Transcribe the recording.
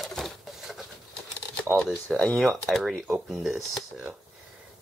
All this, and you know, I already opened this, so.